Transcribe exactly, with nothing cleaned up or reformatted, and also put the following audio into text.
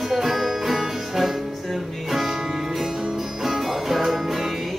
ฉันจะมีชีวิตต่อจากนี้